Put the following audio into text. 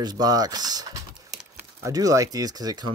Box. I do like these because it comes